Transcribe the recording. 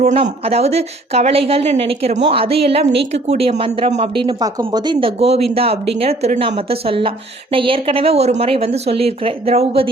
ருணம், அதாவது கவலைகள்னு நினைக்கிறோமோ அதையெல்லாம் நீக்கக்கூடிய மந்திரம் அப்படின்னு பார்க்கும்போது இந்த கோவிந்தா அப்படிங்கிற திருநாமத்தை சொல்லலாம். நான் ஏற்கனவே ஒரு முறை வந்து சொல்லியிருக்கிறேன். திரௌபதி.